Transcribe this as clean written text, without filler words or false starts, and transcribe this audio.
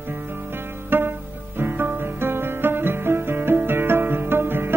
(no speech)